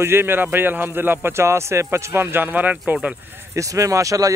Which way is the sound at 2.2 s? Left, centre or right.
Right.